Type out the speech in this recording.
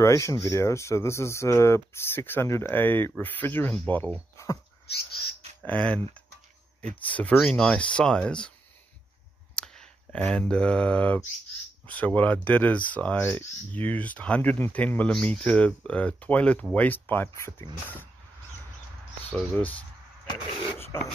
Video. So this is a 600A refrigerant bottle, and it's a very nice size. And so what I did is I used 110 millimeter toilet waste pipe fittings. So this.